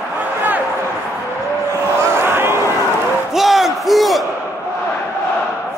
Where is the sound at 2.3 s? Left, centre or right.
Right.